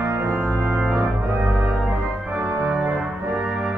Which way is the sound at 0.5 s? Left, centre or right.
Right.